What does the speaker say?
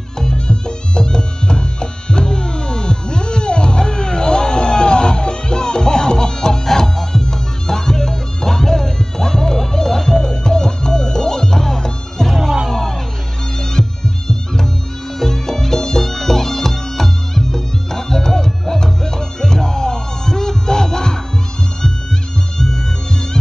(no speech)